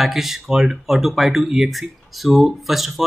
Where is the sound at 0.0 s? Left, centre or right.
Centre.